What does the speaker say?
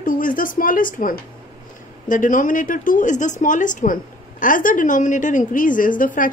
2 is the smallest one. The denominator 2 is the smallest one. As the denominator increases, the fraction